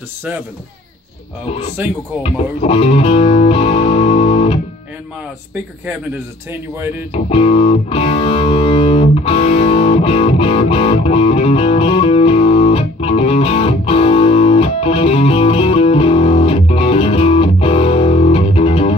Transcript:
To 7 with single coil mode, and my speaker cabinet is attenuated.